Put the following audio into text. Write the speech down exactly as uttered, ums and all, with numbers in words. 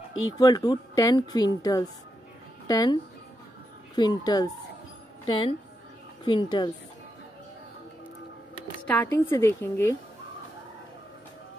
Equal to ten quintals, ten quintals, ten quintals. Starting से देखेंगे।